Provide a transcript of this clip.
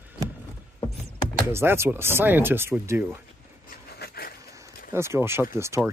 Because that's what a scientist would do. Let's go shut this torch.